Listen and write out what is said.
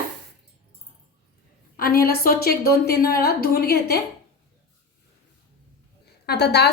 आणि याला स्वच्छ एक 2-3 वेळा धुवून घेते. आता डाळ.